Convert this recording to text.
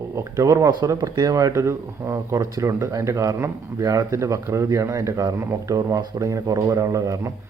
October മാസത്തോടെ പ്രത്യേകമായിട്ടൊരു കുറച്ചിലുണ്ട്. അതിന്റെ കാരണം വ്യാഴത്തിന്റെ വക്രഗതിയാണ്. അതിന്റെ കാരണം ഒക്ടോബർ മാസത്തോടെ ഇങ്ങനെ കുറവ് വരാനുള്ള കാരണം.